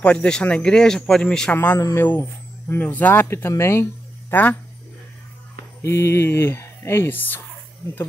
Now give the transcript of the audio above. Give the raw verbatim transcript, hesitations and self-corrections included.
Pode deixar na igreja, pode me chamar no meu, no meu zap também, tá? E é isso. Muito